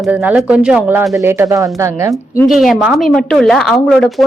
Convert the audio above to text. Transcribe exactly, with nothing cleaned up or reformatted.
வந்ததுனால கொஞ்சம் அவங்களாம் வந்து லேட்டா தான் வந்தாங்க. இங்க என் மாமி மட்டும் இல்ல, அவங்களோட.